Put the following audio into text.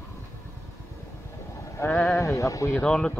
Hei a pui dawn lutuk.